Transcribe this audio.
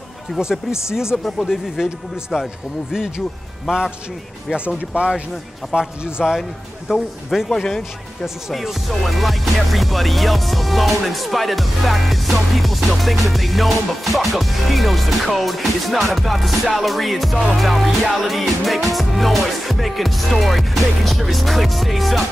Que você precisa para poder viver de publicidade, como vídeo, marketing, criação de página, a parte de design. Então vem com a gente que é sucesso. Feels so unlike everybody else alone, in spite of the fact that some people still think that they know him, but fuck him, he knows the code. It's not about the salary, it's all about reality and making some noise, making a story, making sure his clique stays up.